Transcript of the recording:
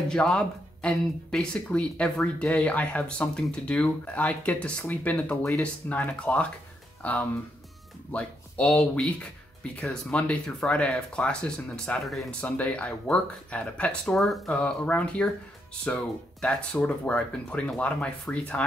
A job, and basically every day I have something to do. I get to sleep in at the latest 9 o'clock, like all week, because Monday through Friday I have classes, and then Saturday and Sunday I work at a pet store around here. So that's sort of where I've been putting a lot of my free time.